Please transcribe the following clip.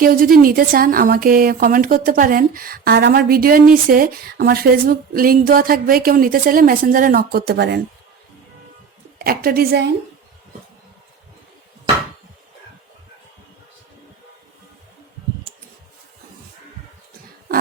কেউ যদি নিতে চান আমাকে কমেন্ট করতে পারেন। আর আমার ভিডিওর নিচে আমার ফেসবুক লিঙ্ক দেওয়া থাকবে, কেউ নিতে চাইলে মেসেঞ্জারে নক করতে পারেন। একটা ডিজাইন।